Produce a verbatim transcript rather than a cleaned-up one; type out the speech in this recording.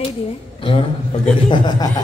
Ah, pag-